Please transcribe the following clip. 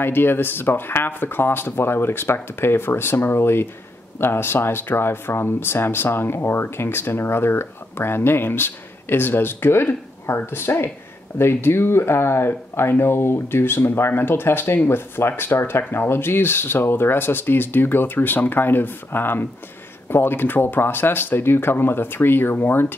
Idea, this is about half the cost of what I would expect to pay for a similarly sized drive from Samsung or Kingston or other brand names. Is it as good? Hard to say. They do, I know, do some environmental testing with Flexstar Technologies, so their SSDs do go through some kind of quality control process. They do cover them with a 3-year warranty.